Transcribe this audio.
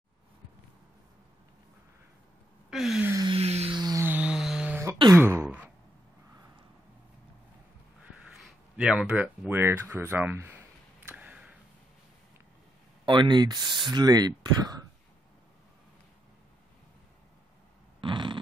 Yeah, I'm a bit weird because I need sleep.